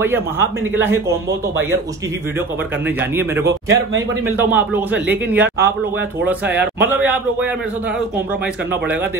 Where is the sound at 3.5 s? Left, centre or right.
Right.